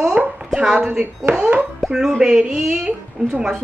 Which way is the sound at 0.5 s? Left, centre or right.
Centre.